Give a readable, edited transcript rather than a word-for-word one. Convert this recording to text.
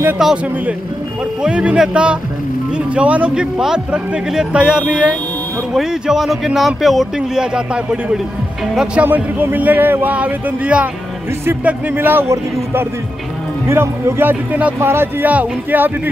नेताओं से मिले और कोई भी नेता इन जवानों की बात रखने के लिए तैयार नहीं है और वही जवानों के नाम पे वोटिंग लिया जाता है। बड़ी बड़ी रक्षा मंत्री को मिलने गए, वहाँ आवेदन दिया, रिसिप्ट तक नहीं मिला, वर्दी भी उतार दी। फिर हम योगी आदित्यनाथ महाराज जी या उनके यहाँ भी।